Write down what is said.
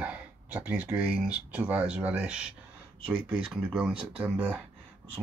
Japanese greens, 2 varieties of radish, sweet peas can be grown in September. Some